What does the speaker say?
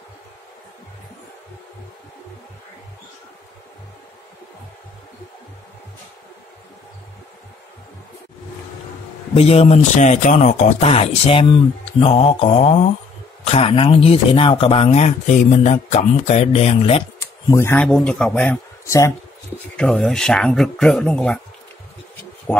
Bây giờ mình sẽ cho nó có tải xem nó có khả năng như thế nào các bạn nha. Thì mình đang cắm cái đèn led 12V cho các bạn xem. Trời ơi, sáng rực rỡ luôn các bạn. Quá.